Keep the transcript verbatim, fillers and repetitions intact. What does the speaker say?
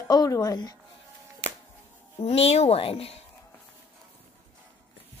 Old one. New one.